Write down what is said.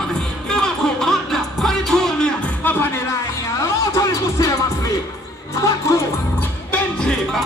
Me cook, Magda, but it told me up on the line here. Oh, tell the pussy them asleep. What cool? Benji.